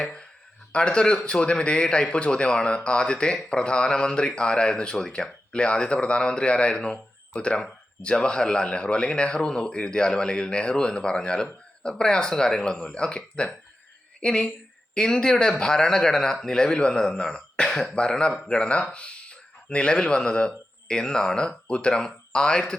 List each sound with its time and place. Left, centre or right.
0.7 s a woman's voice: centre